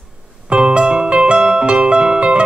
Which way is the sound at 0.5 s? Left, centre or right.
Right.